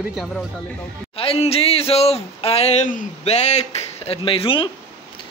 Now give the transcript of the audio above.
भी कैमरा उठा लेता हूँ। हाँ जी, so I am back at my room.